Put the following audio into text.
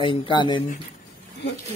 Ay, kanin.